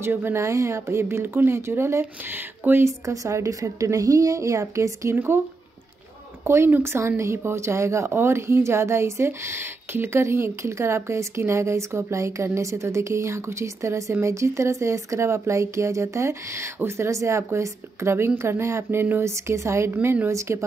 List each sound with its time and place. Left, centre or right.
0.0 s speech: right
3.1 s speech: right
5.1 s speech: right
6.4 s speech: right